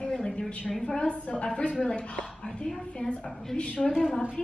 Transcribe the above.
Like they were cheering for us. So at first we were like, are they our fans? Are we sure they're Blackpink?